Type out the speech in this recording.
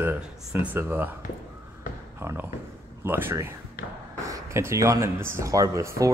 A sense of, I don't know, luxury. Continue on, and this is hardwood floor.